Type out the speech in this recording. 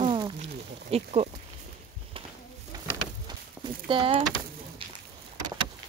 うん。1個。見て。